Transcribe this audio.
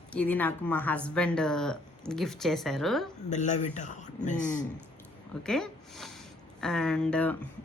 ఇది నాకు మా హస్బెండ్ గిఫ్ట్ చేశారు. Bella Vita hot. Okay, and.